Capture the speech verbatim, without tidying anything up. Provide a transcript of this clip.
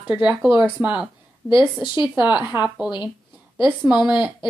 Draculaura smiled. This, she thought happily, this moment.